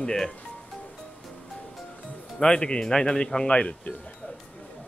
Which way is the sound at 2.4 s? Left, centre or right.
Left.